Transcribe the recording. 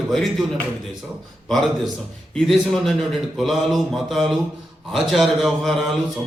వైరుధ్యం ఉన్నటువంటి దేశం భారతదేశం. ఈ దేశంలో ఉన్నటువంటి కులాలు, మతాలు, ఆచార వ్యవహారాలు,